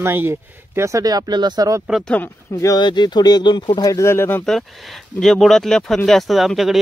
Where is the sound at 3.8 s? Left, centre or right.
Left.